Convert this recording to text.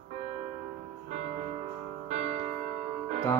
Daha.